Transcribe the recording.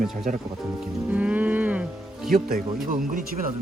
잘 자랄 것 같은 느낌인데. 귀엽다 이거. 이거 은근히 집에 놔두면.